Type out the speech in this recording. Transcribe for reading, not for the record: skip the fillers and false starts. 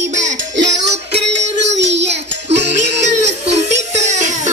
La otra la rodilla, moviendo las pompitas.